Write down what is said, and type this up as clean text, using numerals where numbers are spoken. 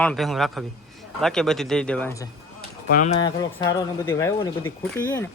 ત્રણ ભેહું રાખવી, બાકી બધી દઈ દેવાની છે. પણ હમણાં થોડોક સારો ને બધી વાવ્યો ને બધી ખૂટી જાય ને.